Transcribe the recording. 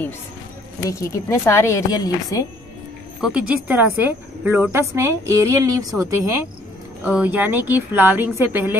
Leaves देखिए कितने सारे एरियल लीव्स हैं, क्योंकि जिस तरह से लोटस में एरियल लीव्स होते हैं, यानी कि फ्लावरिंग से पहले।